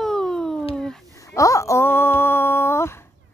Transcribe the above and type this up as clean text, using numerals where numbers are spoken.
Oh.